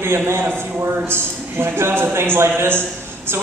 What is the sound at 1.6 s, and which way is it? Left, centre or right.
A man's voice, right.